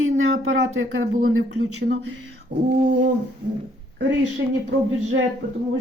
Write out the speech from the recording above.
Апарату, яке було не включено у рішенні про бюджет, тому